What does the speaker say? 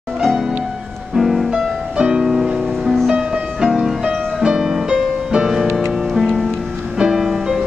(no speech)